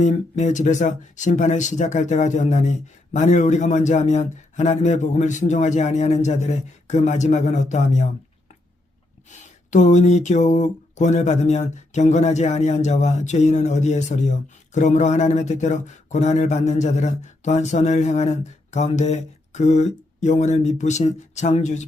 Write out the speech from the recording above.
하나님의 집에서 심판을 시작할 때가 되었나니 만일 우리가 먼저 하면 하나님의 복음을 순종하지 아니하는 자들의 그 마지막은 어떠하며 또 의인이 겨우 구원을 받으면 경건하지 아니한 자와 죄인은 어디에 서리요. 그러므로 하나님의 뜻대로 고난을 받는 자들은 또한 선을 행하는 가운데 그 영혼을 미쁘신 창조.